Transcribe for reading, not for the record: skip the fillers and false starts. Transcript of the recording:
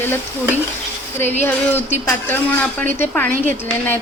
आपल्याला थोडी ग्रेव्ही हवी होती पातळ, म्हणून आपण इथे पाणी घेतले नाही.